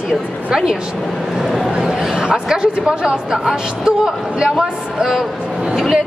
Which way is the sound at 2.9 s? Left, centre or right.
Right.